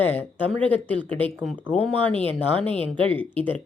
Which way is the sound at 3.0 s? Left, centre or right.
Right.